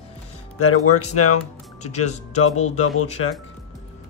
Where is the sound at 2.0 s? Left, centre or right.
Left.